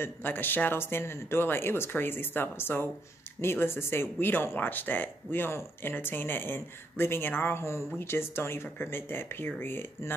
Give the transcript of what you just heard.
Like a shadow standing in the door. Like, it was crazy stuff. So needless to say, we don't watch that. We don't entertain that. And living in our home, we just don't even permit that, period.